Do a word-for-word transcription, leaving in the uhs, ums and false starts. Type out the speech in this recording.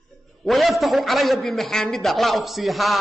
Wayaftaxu calaya bimaxaamida laa uxsiihaa.